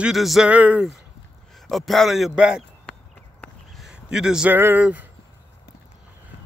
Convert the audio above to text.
You deserve a pat on your back. You deserve.